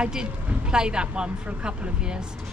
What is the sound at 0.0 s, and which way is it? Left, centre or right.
A man's voice, centre.